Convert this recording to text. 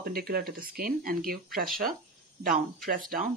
Perpendicular to the skin and give pressure down, press down.